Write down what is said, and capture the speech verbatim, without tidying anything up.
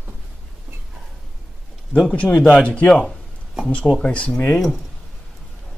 Dando continuidade aqui, ó, vamos colocar esse meio.